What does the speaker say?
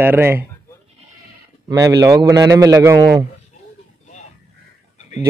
कर रहे हैं, मैं व्लॉग बनाने में लगा हुआ हूँ।